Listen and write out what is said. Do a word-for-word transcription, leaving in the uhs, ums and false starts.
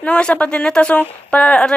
No, esas patinetas son para.